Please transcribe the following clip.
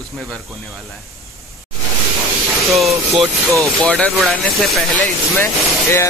उसमें वर्क होने वाला है। तो पाउडर उड़ाने से पहले इसमें एयर